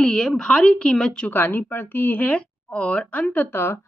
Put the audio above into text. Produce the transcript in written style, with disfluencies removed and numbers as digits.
लिए भारी कीमत चुकानी पड़ती है और अंततः।